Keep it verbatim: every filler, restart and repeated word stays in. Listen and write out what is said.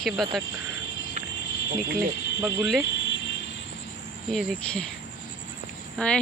के बतख निकले बगुले, ये देखिए आए।